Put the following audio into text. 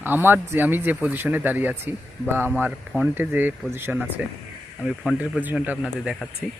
আমি যে পজিশনে দাঁড়িয়ে আছি বা আমার ফ্রন্টে যে পজিশন আছে, আমি ফ্রন্টের পজিশনটা আপনাদের দেখাচ্ছি।